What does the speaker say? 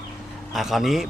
คราวนี้